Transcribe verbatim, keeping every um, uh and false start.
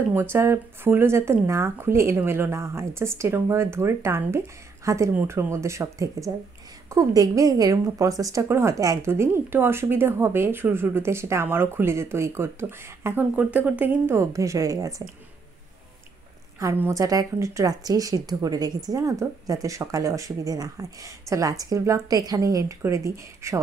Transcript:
মোচার ফুলও যাতে না খুলে এলোমেলো না হয়, জাস্ট এরমভাবে ধরে টানবে, হাতের মুঠোর মধ্যে সব থেকে যাবে। খুব দেখবে এরকম প্রসেসটা করে হয়তো এক দুদিন একটু অসুবিধে হবে শুরু শুরুতে, সেটা আমারও খুলে যেত, ই করতো, এখন করতে করতে কিন্তু অভ্যেস হয়ে গেছে। আর মোচাটা এখন একটু রাত্রেই সিদ্ধ করে রেখেছি জানো তো, যাতে সকালে অসুবিধে না হয়। চলো আজকের ব্লগটা এখানেই এন্ড করে দিই। সবাই।